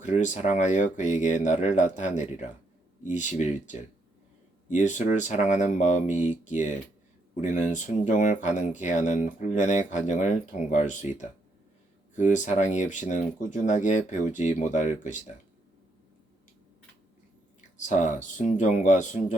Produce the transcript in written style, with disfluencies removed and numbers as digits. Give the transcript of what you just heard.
그를 사랑하여 그에게 나를 나타내리라. 21절. 예수를 사랑하는 마음이 있기에 우리는 순종을 가능케 하는 훈련의 과정을 통과할 수 있다. 그 사랑이 없이는 꾸준하게 배우지 못할 것이다. 4. 순종과 순종.